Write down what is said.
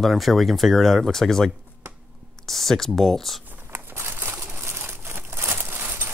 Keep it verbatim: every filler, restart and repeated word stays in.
But I'm sure we can figure it out. It looks like it's like six bolts.